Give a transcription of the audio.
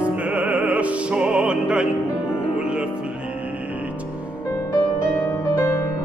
Mir schon dein Buhle flieht.